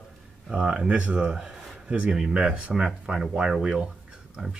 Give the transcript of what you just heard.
And this is gonna be a mess. I'm gonna have to find a wire wheel. I'm